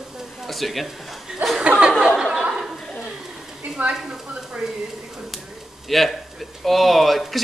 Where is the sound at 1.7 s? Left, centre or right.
Right.